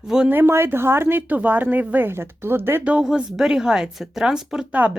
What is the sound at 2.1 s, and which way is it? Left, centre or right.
Speech, right.